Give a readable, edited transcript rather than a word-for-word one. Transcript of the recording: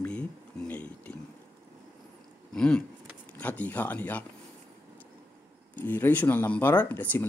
Mi ngei ding. Khati kha ani a. Irrational number decimal.